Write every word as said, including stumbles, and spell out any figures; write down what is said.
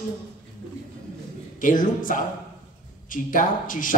Cái lúc sợ chỉ cá chỉ.